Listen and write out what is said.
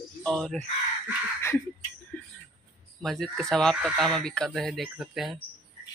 और मस्जिद के सवाब का काम अभी कर रहे हैं, देख सकते हैं।